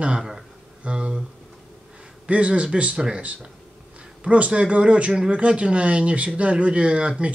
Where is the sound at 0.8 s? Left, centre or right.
Right.